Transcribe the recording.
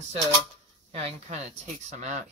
So here I can kind of take some out.